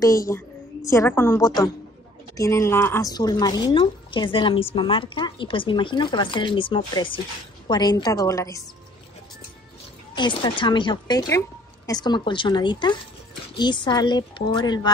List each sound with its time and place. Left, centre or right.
0.0 s a woman's voice: centre
10.1 s a woman's voice: centre